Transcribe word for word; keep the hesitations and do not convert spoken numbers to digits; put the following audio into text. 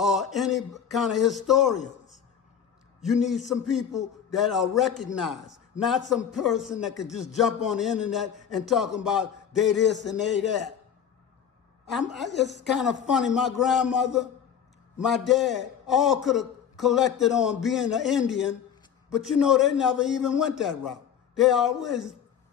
Or any kind of historians. You need some people that are recognized, not some person that could just jump on the internet and talk about they this and they that. I'm, I, it's kind of funny. My grandmother, my dad, all could have collected on being an Indian, but you know, they never even went that route. They always